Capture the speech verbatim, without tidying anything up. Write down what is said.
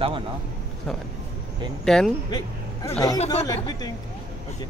Seven, no? Seven. Ten. Ten. Wait, wait, no, let me think. Okay.